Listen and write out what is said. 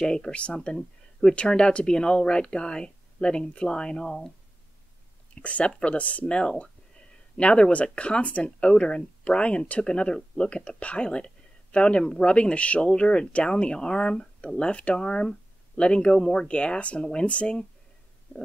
Jake or something, who had turned out to be an all right guy, letting him fly and all. Except for the smell. Now there was a constant odor, and Brian took another look at the pilot, found him rubbing the shoulder and down the arm, the left arm, letting go more gas and wincing.